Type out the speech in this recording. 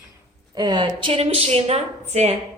Черемшина – це